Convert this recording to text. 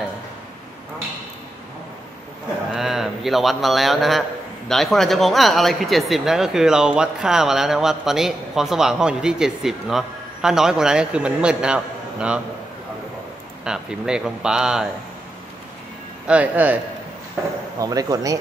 เมื่อกี้เราวัดมาแล้วนะฮะหลายคนอาจจะงงอ่ะอะไรคือ 70 นะก็คือเราวัดค่ามาแล้วนะว่าตอนนี้ความสว่างห้องอยู่ที่ 70 เนาะถ้าน้อยกว่านั้นก็คือมันมืดนะครับเนาะ พิมพ์เลขลงไป เอ้ย ผมไม่ได้กดนี้